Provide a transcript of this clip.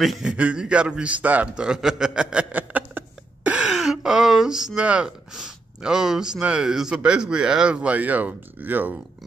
You gotta be stopped though. Oh snap. Oh snap. So basically, I was like, yo,